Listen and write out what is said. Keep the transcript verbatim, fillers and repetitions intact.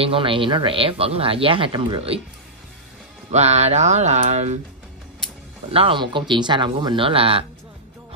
Con này thì nó rẻ, vẫn là giá hai trăm rưỡi. Và đó là đó là một câu chuyện sai lầm của mình nữa là.